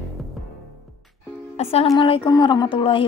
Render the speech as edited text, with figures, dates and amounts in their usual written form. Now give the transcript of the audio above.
Assalamualaikum warahmatullahi.